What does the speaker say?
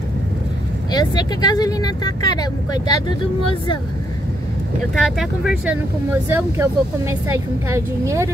Eu sei que a gasolina tá caramba, coitado do mozão. Eu tava até conversando com o mozão que eu vou começar a juntar dinheiro.